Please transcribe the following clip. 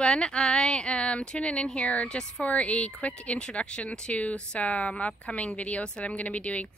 I am tuning in here just for a quick introduction to some upcoming videos that I'm going to be doing.